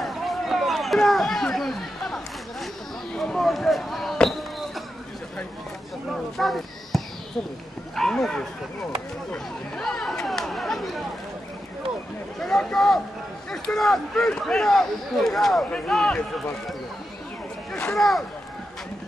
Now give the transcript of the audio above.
Szeroko! Jeszcze raz! Wyjdź, Michał! Michał! Jeszcze raz!